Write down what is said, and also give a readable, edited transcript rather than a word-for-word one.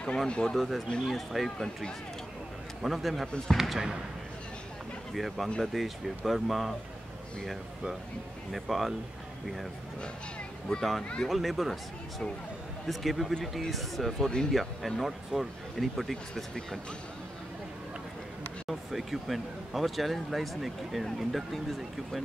Command borders as many as 5 countries. One of them happens to be China. We have Bangladesh, we have Burma, we have Nepal, we have Bhutan. They all neighbor us. So this capability is for India and not for any particular specific country. Of equipment, our challenge lies in inducting this equipment.